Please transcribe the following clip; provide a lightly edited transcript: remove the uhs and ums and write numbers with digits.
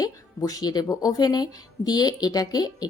বসিয়ে দেব ওভেনে, দিয়ে এটাকে।